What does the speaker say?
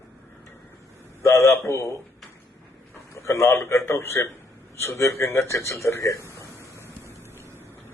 దాదాపు ఒక 4 గంటల సేపు సుదీర్ఘంగా చర్చలు జరిగాయి.